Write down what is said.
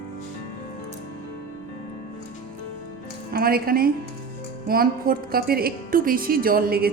আমার এখানে 1/4 কাপের একটু বেশি জল লেগেছে।